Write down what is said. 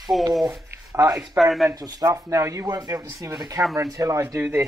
For experimental stuff. Now you won't be able to see with the camera until I do this.